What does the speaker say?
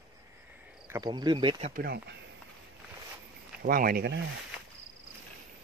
ครับผมลืมเบ็ดครับพี่น้อง วางไว้นี่ก็น่า